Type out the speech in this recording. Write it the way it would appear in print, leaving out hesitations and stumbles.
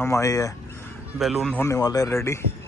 हमारे ये बैलून होने वाला है रेडी।